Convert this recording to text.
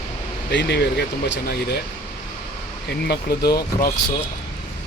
Daily ವೇರ್ಗೆ ತುಂಬ ಚೆನ್ನಾಗಿದೆ. ಹೆಣ್ಮಕ್ಳದ್ದು ಕ್ರಾಕ್ಸು.